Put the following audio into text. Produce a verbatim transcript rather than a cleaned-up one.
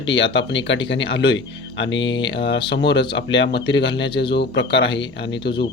आता आपण एका ठिकाणी आलो आहे आणि अ, समोरच आपल्या मथेरी घालण्याचा जो प्रकार आहे आणि तो जो.